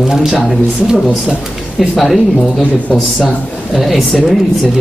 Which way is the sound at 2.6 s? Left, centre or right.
Left.